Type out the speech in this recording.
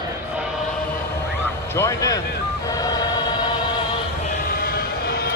Join in.